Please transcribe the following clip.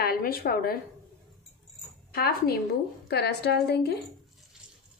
लाल मिर्च powder, half नींबू का रस डाल देंगे।